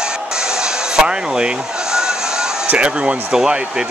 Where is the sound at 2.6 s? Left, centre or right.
Right.